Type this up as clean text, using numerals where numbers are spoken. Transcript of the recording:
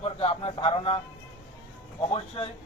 সম্পর্কে আপনার ধারণা অবশ্যই।